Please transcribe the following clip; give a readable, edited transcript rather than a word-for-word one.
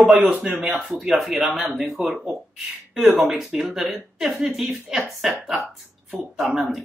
Jobbar just nu med att fotografera människor och ögonblicksbilder är definitivt ett sätt att fota människor.